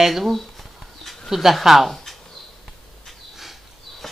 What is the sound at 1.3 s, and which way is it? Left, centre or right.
Speech, centre.